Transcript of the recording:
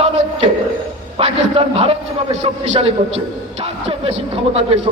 অনেককে পাকিস্তান ভারত যেভাবে শক্তিশালী করছে, তার চেয়ে বেশি ক্ষমতা দিয়ে।